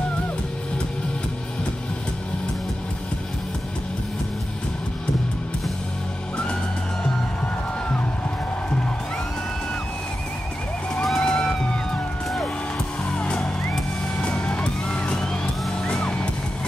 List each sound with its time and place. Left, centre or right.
11.1 s music: centre
13.1 s music: left